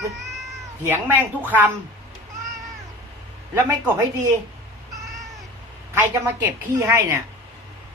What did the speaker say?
เถียงแม่งทุกคำ แล้วไม่กบให้ดี ใครจะมาเก็บขี้ให้เนี่ย